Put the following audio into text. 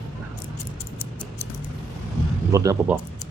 รถเนื้อผมบอก